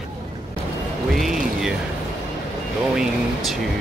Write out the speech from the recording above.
We going to